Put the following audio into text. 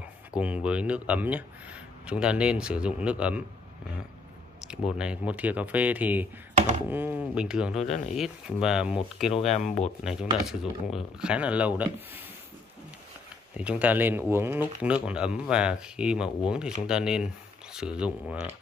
cùng với nước ấm nhé. Chúng ta nên sử dụng nước ấm. Đó. Bột này một thìa cà phê thì nó cũng bình thường thôi, rất là ít. Và 1 kg bột này chúng ta sử dụng khá là lâu đấy. Thì chúng ta nên uống lúc nước còn ấm, và khi mà uống thì chúng ta nên sử dụng.